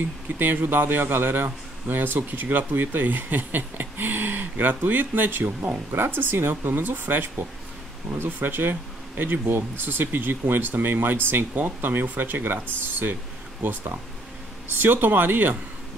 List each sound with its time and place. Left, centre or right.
0.4 s a man's voice: right
8.1 s speech: centre
8.4 s speech: right
13.6 s speech: right